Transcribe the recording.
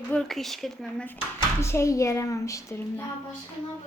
Bu kışkırtmamız işe yaramamış durumda. Ya başka ne?